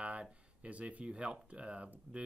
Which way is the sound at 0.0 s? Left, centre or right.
Right.